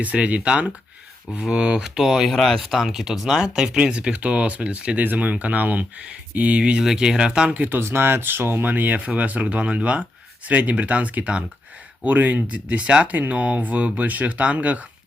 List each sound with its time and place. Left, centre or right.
0.0 s speech: right
2.0 s speech: centre
2.3 s speech: centre
7.5 s speech: right
7.8 s speech: right
8.6 s speech: right
12.0 s speech: right